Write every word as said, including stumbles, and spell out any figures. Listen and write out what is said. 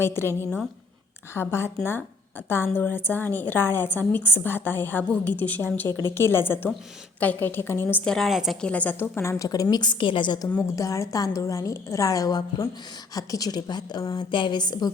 मैत्रिणीनं, हा भात ना तांदूळाचा आणि राळ्याचा मिक्स भात आहे. हा भोगी दिवशी आमच्या इकडे केला जातो. काही काही ठिकाणी नुसत्या राळ्याचा केला जातो, पण आमच्याकडे मिक्स केला जातो. मूगडाळ, तांदूळ आणि राळं वापरून हा खिचडी भात त्यावेळेस. भोगी.